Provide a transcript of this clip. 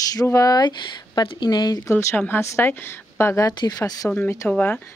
Хушрувай. Баъд инаи гулшам ҳастай, богатый фасон метова.